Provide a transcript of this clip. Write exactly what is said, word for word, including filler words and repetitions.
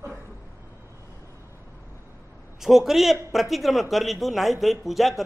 છોકરીએ પ્રતિક્રમણ કરી લીધું, નાહી ધોઈ પૂજા કરી.